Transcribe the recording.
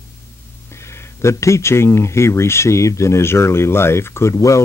The teaching he received in his early life could well